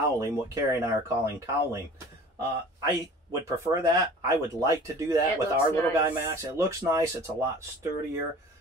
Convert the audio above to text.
Cowling, what Carrie and I are calling cowling. I would prefer that. I would like to do that with our little guy, Max. It looks nice. It's a lot sturdier.